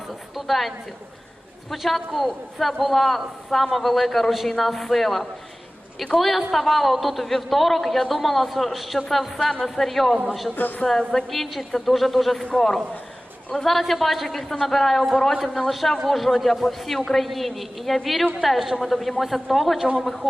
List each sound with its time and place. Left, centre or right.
0.1 s a sound: centre
1.7 s a man's voice: centre
10.5 s a man's voice: left
10.8 s a man's voice: centre